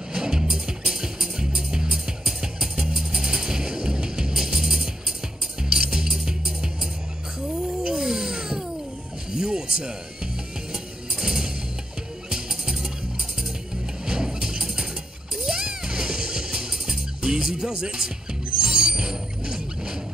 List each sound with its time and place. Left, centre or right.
0.1 s music: centre
7.4 s a sound: centre
9.3 s music: centre
14.0 s music: centre
17.2 s speech: centre
18.6 s music: centre